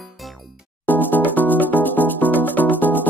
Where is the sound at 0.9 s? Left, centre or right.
Left.